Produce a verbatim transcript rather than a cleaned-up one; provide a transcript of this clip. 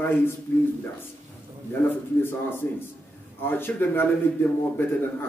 He is pleased with us. May Allah forgive us our sins. Our children, may Allah make them more better than us.